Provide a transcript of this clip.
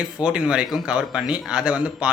14 வரைக்கும் கவர் பண்ணி அதை வந்து பார்ட்.